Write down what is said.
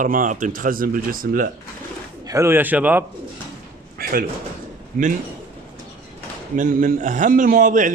ما أعطي متخزن بالجسم، لا. حلو يا شباب، حلو. من اهم المواضيع.